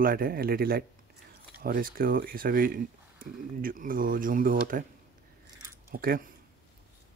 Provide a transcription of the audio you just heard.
Light है, LED light, और इसको ये सभी जूम भी होता है। ओके।